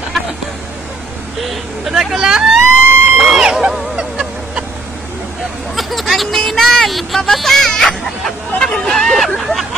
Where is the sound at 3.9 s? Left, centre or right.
Centre.